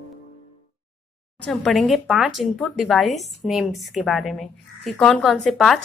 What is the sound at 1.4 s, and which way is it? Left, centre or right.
Speech, centre.